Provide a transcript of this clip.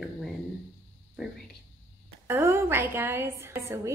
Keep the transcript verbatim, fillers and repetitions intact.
When we're ready. All right, guys. So we